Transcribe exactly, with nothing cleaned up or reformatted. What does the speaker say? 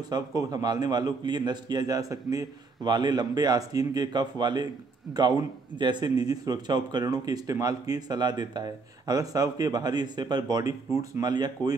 शव को संभालने वालों के लिए नष्ट किया जा सकने वाले लंबे आस्तीन के कफ वाले गाउन जैसे निजी सुरक्षा उपकरणों के इस्तेमाल की सलाह देता है। अगर शव के बाहरी हिस्से पर बॉडी फ्लूइड्स, मल या कोई।